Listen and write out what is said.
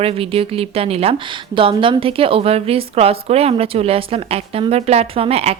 Video ক্লিপটা নিলাম। দমদম থেকে ওভারব্রিজ ক্রস করে আমরা চলে আসলাম 1 নম্বর প্ল্যাটফর্মে। 1